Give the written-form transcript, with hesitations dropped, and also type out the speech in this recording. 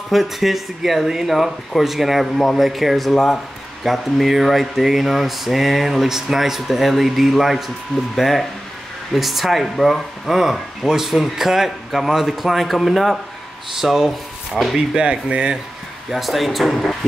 Put this together, you know. Of course, you're gonna have a mom that cares a lot. Got the mirror right there, you know what I'm saying? Looks nice with the LED lights in the back. Looks tight, bro. Boys feeling cut. Got my other client coming up. So I'll be back, man. Y'all stay tuned.